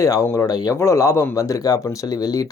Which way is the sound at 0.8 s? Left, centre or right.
Left.